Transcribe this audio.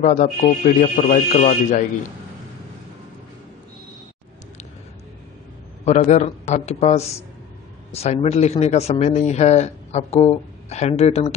बाद आपको PDF provide करवा दी जाएगी। और अगर आपके पास असाइनमेंट लिखने का समय नहीं है, आपको हैंड रिटन।